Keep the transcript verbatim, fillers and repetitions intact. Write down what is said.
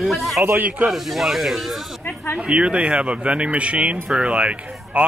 Although you could if you wanted to. Here they have a vending machine for like